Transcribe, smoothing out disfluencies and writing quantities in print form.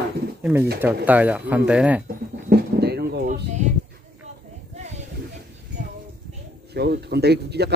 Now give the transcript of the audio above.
Nhưng mình chào tờ vậy, con té này. Đấy nó có. Con té cũng chỉ.